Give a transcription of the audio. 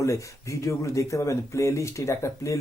ভিডিওগুলো দেখতে পাবেন। প্লে লিস্ট, এটা একটা প্লে।